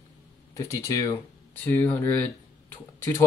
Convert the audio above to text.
52, 200, 212.